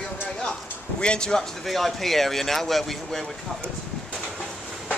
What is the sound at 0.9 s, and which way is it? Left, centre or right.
Speech, centre.